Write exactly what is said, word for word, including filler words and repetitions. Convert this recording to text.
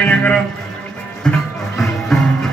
Ɲangara.